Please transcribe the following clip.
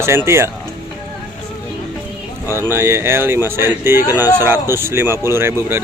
Senti ya? Warna YL 5 cm kena 150.000 brother.